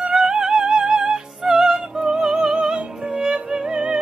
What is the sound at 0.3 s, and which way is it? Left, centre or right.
Music, right.